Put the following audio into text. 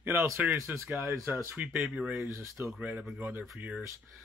In all seriousness, guys, Sweet Baby Ray's is still great. I've been going there for years.